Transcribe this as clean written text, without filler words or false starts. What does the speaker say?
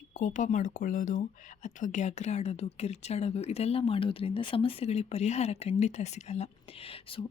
ಕೋಪ ಮಾಡ್ಕೊಳ್ಳೋದು ಅಥವಾ ಗ್ಯಾಗ್ರಾಡೋದು, ಕಿರ್ಚಾಡೋದು ಇದೆಲ್ಲ ಮಾಡೋದ್ರಿಂದ ಸಮಸ್ಯೆಗಳಿಗೆ ಪರಿಹಾರ ಖಂಡಿತ ಸಿಗಲ್ಲ. ಸೊ.